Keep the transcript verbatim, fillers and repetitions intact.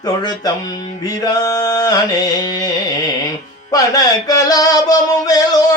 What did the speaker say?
தொழுத்தம்பிரானே. பண கலாபமும் வேலோ.